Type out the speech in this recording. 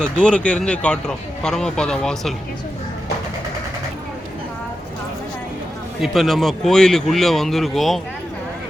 தூரக்கு இருந்து காட்டுறோம் பரமபத வாசல். இப்போ நம்ம கோயிலுக்குள்ளே வந்திருக்கோம்.